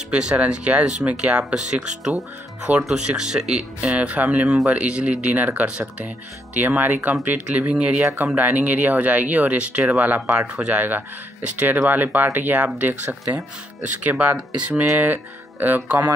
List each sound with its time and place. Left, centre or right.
0.1 s speech: centre
10.3 s speech: centre